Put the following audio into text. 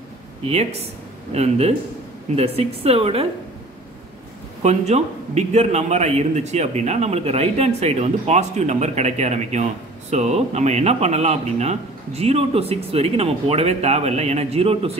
X வந்து இந்த சிக்ஸை விட கொஞ்சம் பிக்கர் நம்பராக இருந்துச்சு அப்படின்னா நம்மளுக்கு right hand side வந்து பாசிட்டிவ் நம்பர் கிடைக்க ஆரம்பிக்கும். ஸோ நம்ம என்ன பண்ணலாம் அப்படின்னா 0 டு 6 வரைக்கும் நம்ம போடவே தேவையில்லை. ஏன்னா 0 டு